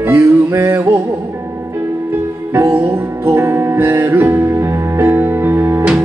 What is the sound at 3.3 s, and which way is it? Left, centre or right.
Music, right.